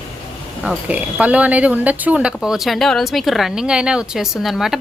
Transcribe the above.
Okay, పళ్ళు అనేది ఉండొచ్చు, ఉండకపోవచ్చు అండి. ఆర్ఎల్స్ మీకు రన్నింగ్ అయినా వచ్చేస్తుంది అనమాట.